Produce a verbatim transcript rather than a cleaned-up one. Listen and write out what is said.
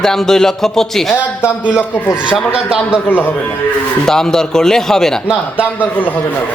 দাম দুই লক্ষ পঁচিশ। একদম দুই লক্ষ পঁচিশ। আমার কাছে দাম দর করলে হবে না। দাম দর করলে হবে না। না, দাম দর করলে হবে না।